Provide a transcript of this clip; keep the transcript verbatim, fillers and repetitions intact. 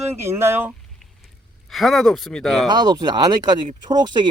게 있나요? 하나도 없습니다. 네, 하나도 없습니다. 안에까지 초록색이.